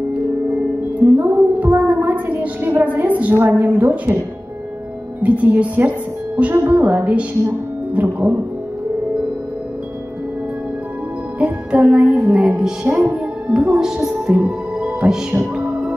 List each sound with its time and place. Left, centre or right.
1.0 s a woman's voice: right
5.2 s a woman's voice: right
11.3 s music: centre
12.9 s a woman's voice: centre